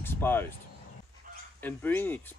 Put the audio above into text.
Exposed. And being exposed.